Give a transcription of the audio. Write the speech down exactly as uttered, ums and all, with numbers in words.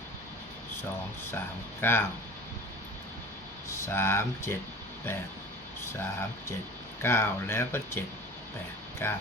สองสามเก้า สามเจ็ดแปดสามเจ็ดเก้าแล้วก็เจ็ดแปดเก้า